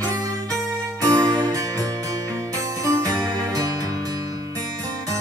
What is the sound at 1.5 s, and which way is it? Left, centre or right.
Music, right.